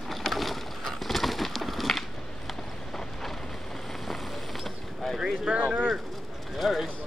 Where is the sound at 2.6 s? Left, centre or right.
Centre.